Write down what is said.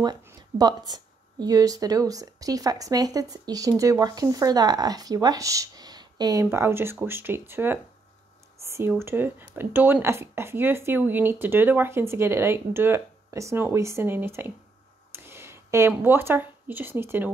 It, but use the rules. Prefix method, you can do working for that if you wish, but I'll just go straight to it. CO2. But don't, if you feel you need to do the working to get it right, do it. It's not wasting any time. Water, you just need to know.